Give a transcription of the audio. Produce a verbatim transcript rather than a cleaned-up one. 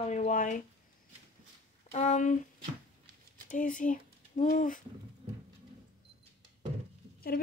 Tell me why. Um, Daisy, move. Get a